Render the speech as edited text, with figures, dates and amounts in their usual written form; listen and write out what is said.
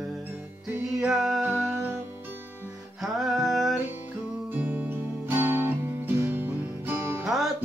Setiap hariku untuk hati.